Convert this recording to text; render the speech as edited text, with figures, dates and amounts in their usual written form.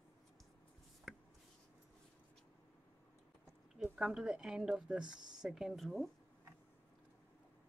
We've come to the end of the second row.